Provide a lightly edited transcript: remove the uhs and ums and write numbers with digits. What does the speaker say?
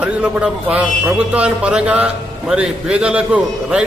పరిధిలో కూడా ప్రభుత్వాన్ని పరంగా మరి పేదలకు రైట్.